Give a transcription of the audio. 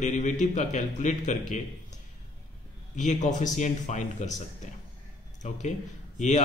Derivative का calculate करके ये कोफिशिएंट फाइंड कर सकते हैं। ओके, ये।